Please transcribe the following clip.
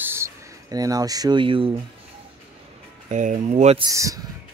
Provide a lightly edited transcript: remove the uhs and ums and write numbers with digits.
And then I'll show you what.